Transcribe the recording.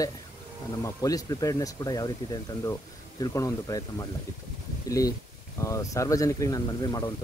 ನಮ್ಮ police preparedness ಕೂಡ ಯಾವ ರೀತಿ ಇದೆ ಅಂತಂದು ತಿಳ್ಕೊಳ್ಳೋ ಒಂದು ಪ್ರಯತ್ನ ಮಾಡಲಾಗಿತ್ತು. ಇಲ್ಲಿ ಸಾರ್ವಜನಿಕರಿಗೆ ನಾನು ಮನವಿ ಮಾಡುವಂಥದ್ದು.